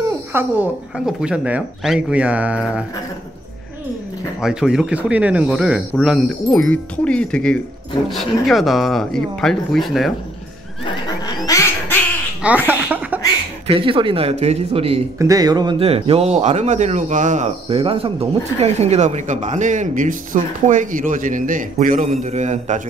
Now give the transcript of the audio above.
하고 한 거 보셨나요? 아이구야. 아니, 저 이렇게 소리 내는 거를 몰랐는데, 오, 이 털이 되게 신기하다. 이게 발도 보이시나요? 아, 돼지 소리 나요, 돼지 소리. 근데 여러분들, 요 아르마딜로가 외관상 너무 특이하게 생기다 보니까 많은 밀수 포획이 이루어지는데, 우리 여러분들은 나중에